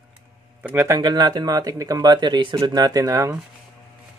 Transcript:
Pag natanggal natin mga teknik ang battery, sunod natin ang